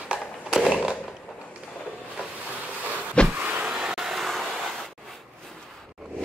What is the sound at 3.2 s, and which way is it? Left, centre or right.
Vehicle, right.